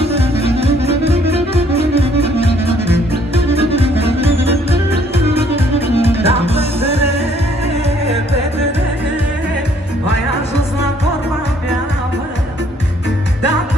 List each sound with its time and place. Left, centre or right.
0.0 s music: centre
3.5 s music: centre
5.9 s music: centre